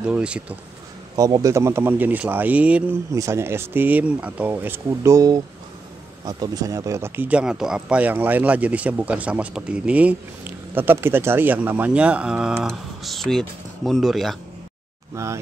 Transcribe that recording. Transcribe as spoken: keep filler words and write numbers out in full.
Dulu di situ. Kalau mobil teman-teman jenis lain, misalnya Esteem atau Escudo atau misalnya Toyota Kijang atau apa yang lain lah jenisnya bukan sama seperti ini, tetap kita cari yang namanya uh, switch mundur ya. Nah,